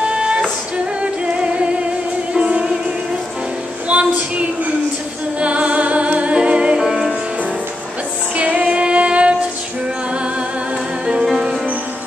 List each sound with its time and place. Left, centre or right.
0.1 s music: centre
2.3 s music: centre
3.9 s a sound: right
5.4 s music: right
8.4 s music: right
11.2 s music: centre